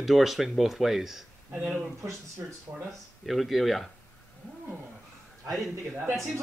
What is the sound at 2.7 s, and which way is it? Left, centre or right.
Speech, right.